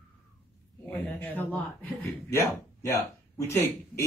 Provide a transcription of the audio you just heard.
Way ahead. A lot. Yeah. We take